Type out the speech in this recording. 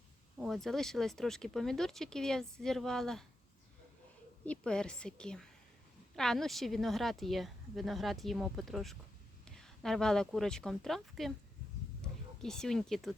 От, залишилось трошки помідорчиків я зірвала і персики. А, ну ще виноград є. Виноград їмо потрошку. Нарвала курочкам травки. Кисюньки тут.